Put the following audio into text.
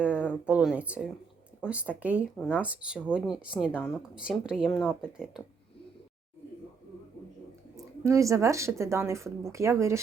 полуницею. Ось такий у нас сьогодні сніданок. Всім приємного апетиту! Ну і завершити даний фудбук я вирішила.